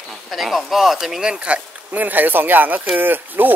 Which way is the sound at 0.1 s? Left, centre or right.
Centre.